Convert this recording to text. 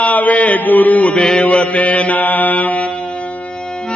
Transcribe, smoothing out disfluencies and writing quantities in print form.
वे गुरुदेवतेना.